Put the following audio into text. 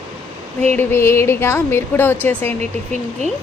వేడి వేడిగా మీరు కూడా వచ్చేసేయండి టిఫిన్కి.